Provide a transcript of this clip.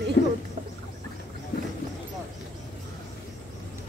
नहीं होता।